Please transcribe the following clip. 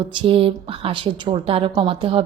হচ্ছে হাঁসের ঝোলটা আরও কমাতে হবে।